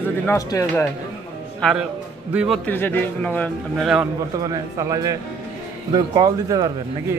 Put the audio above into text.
যদি নষ্ট হয়ে যায় আর 232 এটি মনে করেন আপনারা এখন বর্তমানে চালাইলে কল দিতে পারবেন নাকি?